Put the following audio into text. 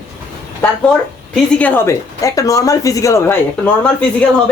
তারপর ফিজিক্যাল হবে, একটা নর্মাল ফিজিক্যাল হবে ভাই, একটা নর্মাল ফিজিক্যাল হবে।